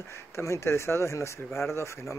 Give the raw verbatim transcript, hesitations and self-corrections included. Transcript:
Estamos interesados en observar dos fenómenos.